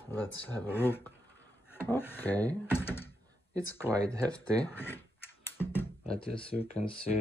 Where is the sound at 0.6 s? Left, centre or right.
Centre.